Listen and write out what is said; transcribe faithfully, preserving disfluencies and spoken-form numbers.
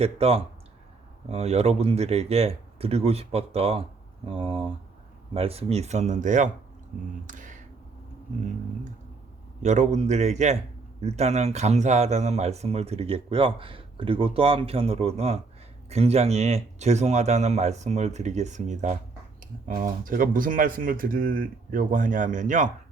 했던 어, 여러분들에게 드리고 싶었던 어, 말씀이 있었는데요. 음, 음, 여러분들에게 일단은 감사하다는 말씀을 드리겠고요. 그리고 또 한편으로는 굉장히 죄송하다는 말씀을 드리겠습니다. 어, 제가 무슨 말씀을 드리려고 하냐면요.